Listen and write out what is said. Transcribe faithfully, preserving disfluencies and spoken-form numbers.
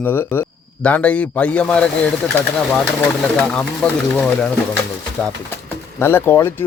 ദാണ്ട ഈ പയ്യന്മാരൊക്കെ എടുത്ത് തട്ടുന്ന വാട്ടർ ബോട്ടിലൊക്കെ അമ്പത് രൂപ മുതലാണ് തുടങ്ങുന്നത് സ്റ്റാർട്ടിങ്. നല്ല ക്വാളിറ്റി.